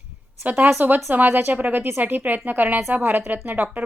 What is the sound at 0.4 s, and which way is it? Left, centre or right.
A woman's voice, right.